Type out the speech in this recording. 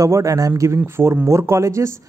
Covered, and I am giving 4 more colleges.